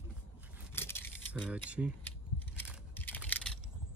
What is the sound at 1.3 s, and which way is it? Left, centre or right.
Mechanisms, centre.